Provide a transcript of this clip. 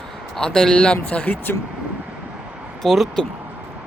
അതെല്ലാം സഹിച്ചും പൊറുത്തും.